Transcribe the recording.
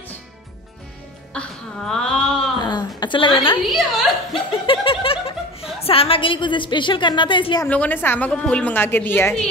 हाँ, अच्छा लग रहा है ना? सामा के लिए कुछ स्पेशल करना था, इसलिए हम लोगों ने सामा को फूल मंगा के दिया है।